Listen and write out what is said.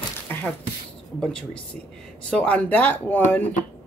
I have a bunch of receipts. So on that one,